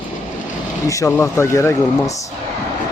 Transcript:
İnşallah da gerek olmaz.